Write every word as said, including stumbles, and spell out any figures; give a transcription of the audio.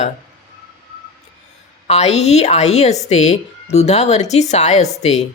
आई ही आई असते, दुधावरची साय असते.